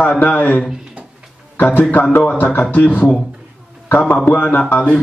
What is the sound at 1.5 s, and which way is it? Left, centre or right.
Speech, left.